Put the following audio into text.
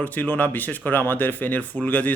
ছিল না। বিশেষ করে আমাদের ফেনীর ফুলগাজী।